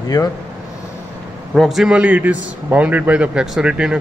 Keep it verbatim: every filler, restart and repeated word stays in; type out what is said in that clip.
Here. Proximally, it is bounded by the flexor retinaculum.